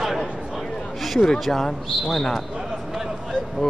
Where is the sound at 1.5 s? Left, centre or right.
Left.